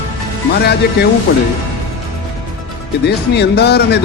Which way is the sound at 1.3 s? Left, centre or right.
Left.